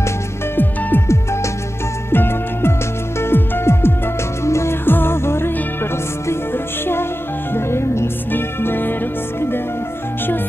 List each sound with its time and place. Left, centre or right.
0.6 s music: left
1.0 s music: left
4.5 s music: left
4.8 s music: left
7.5 s music: left
8.3 s music: left